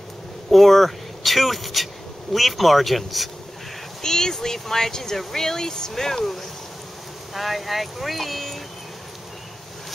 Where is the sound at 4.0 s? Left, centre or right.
Centre.